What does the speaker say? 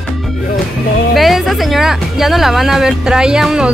Ven, esa señora ya no la van a ver. Traía unos